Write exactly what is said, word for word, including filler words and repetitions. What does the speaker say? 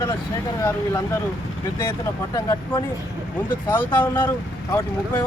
శేఖర్ గారు వీళ్ళందరూ పెద్ద ఎత్తున పట్టం కట్టుకొని ముందుకు సాగుతూ ఉన్నారు. కాబట్టి ముప్పై.